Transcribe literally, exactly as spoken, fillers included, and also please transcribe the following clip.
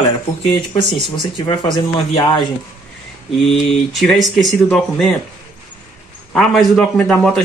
Galera, porque tipo assim, se você estiver fazendo uma viagem e tiver esquecido o documento, ah, mas o documento da moto.